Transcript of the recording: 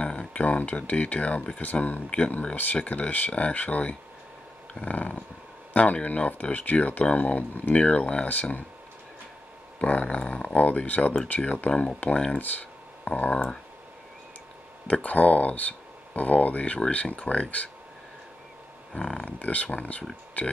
Go into detail because I'm getting real sick of this, actually. I don't even know if there's geothermal near Lassen, but all these other geothermal plants are the cause of all these recent quakes. This one's ridiculous.